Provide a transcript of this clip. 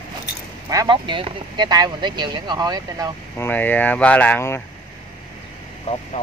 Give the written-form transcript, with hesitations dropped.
Má bóc như cái tay mình tới chiều vẫn còn hôi hết tên đâu. Con này 3 lạng. Cột.